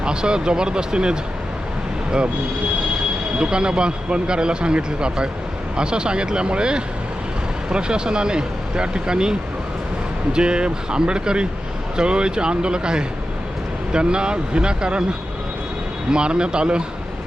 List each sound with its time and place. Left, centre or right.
0.0 s speech: right
3.3 s speech: right
10.3 s speech: right
16.1 s speech: right